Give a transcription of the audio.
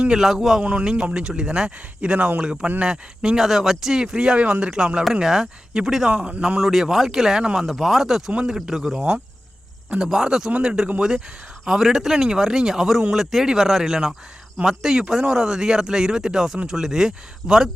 நீங்கள் லகுவாகணும் நீங்கள் அப்படின்னு சொல்லி தானே இதை நான் உங்களுக்கு பண்ணேன். நீங்கள் அதை வச்சு ஃப்ரீயாகவே வந்திருக்கலாம்ல. பாருங்க, இப்படி தான் நம்மளுடைய வாழ்க்கையில் நம்ம அந்த பாரத்தை சுமந்துக்கிட்டு இருக்கிறோம். அந்த பாரத்தை சுமந்துக்கிட்டு இருக்கும்போது அவரிடத்துல நீங்கள் வர்றீங்க, அவர் உங்களை தேடி வர்றாரு. இல்லைனா மத்தேயு 11வது அதிகாரத்தில் 28 வசனம் சொல்லுது,